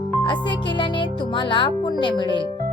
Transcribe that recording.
असे केल्याने तुम्हाला पुण्य मिळेल.